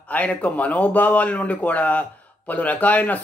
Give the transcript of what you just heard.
ఆయన యొక్క మనోభావాల నుండి కూడా పలు రకాలైన.